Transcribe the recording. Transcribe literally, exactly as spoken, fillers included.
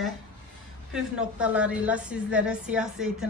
Püf noktalarıyla sizlere siyah zeytin.